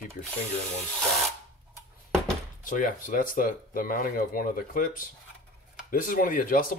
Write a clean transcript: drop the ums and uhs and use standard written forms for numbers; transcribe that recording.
Keep your finger in one spot. So yeah, so that's the mounting of one of the clips. This is one of the adjustable.